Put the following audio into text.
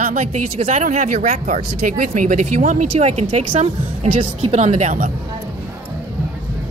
Not like they used to, because I don't have your rack cards to take with me, but if you want me to, I can take some and just keep it on the down low.